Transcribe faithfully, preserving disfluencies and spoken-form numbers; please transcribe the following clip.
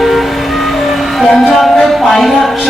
त्यांच्या आपल्या पाहिल्या.